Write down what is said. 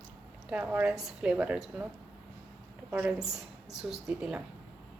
এটা অরেঞ্জ ফ্লেভারের জন্য অরেঞ্জ জুস দিয়ে দিলাম।